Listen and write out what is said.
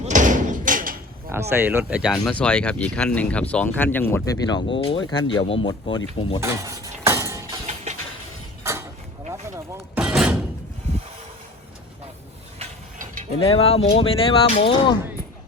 เอาใส่รถอาจารย์มาซอยครับอีกขั้นหนึ่งครับสองขั้นยังหมดไหมพี่น้องโอ้ยขั้นเดียวมาหมดพอดีพอหมดเลย เป็นไงบ้าหมูเป็นไงบ้าหมู